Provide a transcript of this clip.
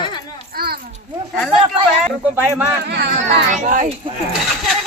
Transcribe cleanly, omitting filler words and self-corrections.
ಎಲ್ಲರಿಗೂ ಬಾಯ್. ಬಾಯ್.